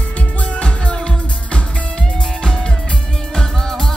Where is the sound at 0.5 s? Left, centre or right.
Left.